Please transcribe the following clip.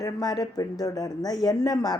പിന്തുടർന്ന് എന്നെ.